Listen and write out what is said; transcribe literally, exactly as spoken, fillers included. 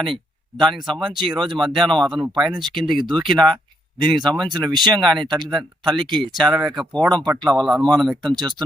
అని దానికి సంబంధించి ఈరోజు మధ్యాహ్నం అతను పైనుంచి కిందికి దూకినా దీనికి సంబంధించిన విషయం కానీ తల్లి తల్లికి చేరవేయకపోవడం పట్ల వాళ్ళు అనుమానం వ్యక్తం చేస్తున్నారు.